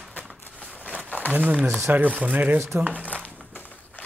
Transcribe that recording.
Ya no es necesario poner esto.